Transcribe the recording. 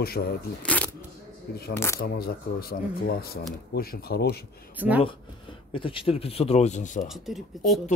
Видишь, она сама закрылась, она классная, она очень хорошая. Цена? Это 4500 розница. 4500.